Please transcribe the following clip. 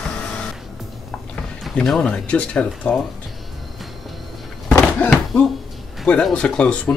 You know, and I just had a thought. Ooh, boy, that was a close one.